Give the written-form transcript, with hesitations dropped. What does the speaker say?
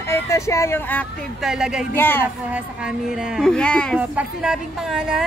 Ito siya yung active talaga, hindi siya nakuha sa camera. Yes. Oh, pag sinabing pangalan,